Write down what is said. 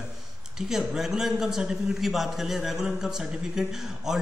ठीक है, regular income certificate की बात कर ले, regular income certificate और।